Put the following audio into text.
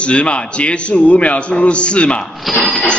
10嘛，结束5秒输出4嘛。